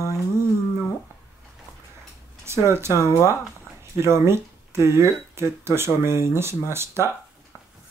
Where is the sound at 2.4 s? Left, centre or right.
Right.